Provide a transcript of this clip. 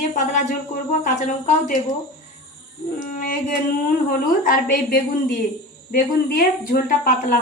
পাতলা ঝোল করব, কাঁচা লঙ্কাও দেবো, নুন হলুদ আর এই বেগুন দিয়ে ঝোলটা পাতলা।